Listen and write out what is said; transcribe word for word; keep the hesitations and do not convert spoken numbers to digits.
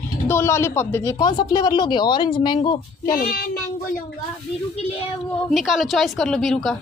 दो लॉलीपॉप दे दीजिए। कौन सा फ्लेवर लोगे? ऑरेंज, मैंगो, क्या लोगे? मैं मैंगो लूंगा। बीरू के लिए वो निकालो, चॉइस कर लो बीरू का।